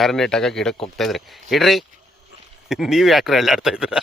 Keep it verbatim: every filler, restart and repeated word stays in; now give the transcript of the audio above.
Marinate ಆಗಕ್ಕೆ ಇಡಕ್ಕೆ ಹೋಗ್ತಾ ಇದ್ರಿ. ಇಡ್ರಿ, ನೀವು ಯಾಕ್ರೆ ಅಳ್ಳಾಡ್ತಾ ಇದ್ರ?